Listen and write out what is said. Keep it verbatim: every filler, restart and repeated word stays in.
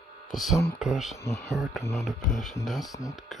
For some person to hurt another person, that's not good.